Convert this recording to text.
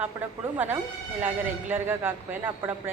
అప్పుడప్పుడు మనం ఇలాగ రెగ్యులర్గా కాకపోయినా అప్పుడప్పుడు.